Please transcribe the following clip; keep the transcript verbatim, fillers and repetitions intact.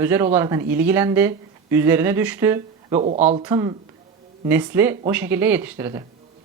Özel olaraktan ilgilendi, üzerine düştü ve o altın nesli o şekilde yetiştirdi.